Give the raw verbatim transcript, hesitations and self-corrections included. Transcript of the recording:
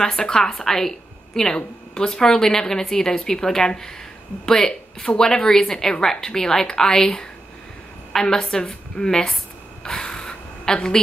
Semester class, I, you know, was probably never gonna see those people again. But for whatever reason, it wrecked me. Like I, I must have missed at least